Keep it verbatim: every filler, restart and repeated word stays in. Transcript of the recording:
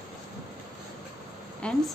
And.